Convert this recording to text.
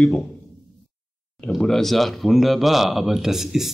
Übung. Der Buddha sagt, wunderbar, aber das ist